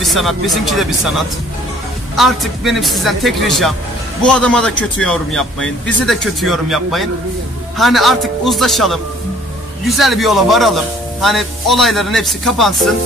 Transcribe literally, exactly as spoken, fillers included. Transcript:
Bir sanat, bizimki de bir sanat. Artık benim sizden tek ricam, bu adama da kötü yorum yapmayın, bize de kötü yorum yapmayın. Hani artık uzlaşalım, güzel bir yola varalım. Hani olayların hepsi kapansın.